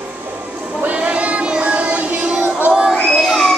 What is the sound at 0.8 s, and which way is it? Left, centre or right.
Child singing, right.